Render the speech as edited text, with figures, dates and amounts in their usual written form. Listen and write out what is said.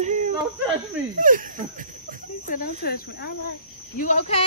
Don't touch me. He said, don't touch me. All right. You okay?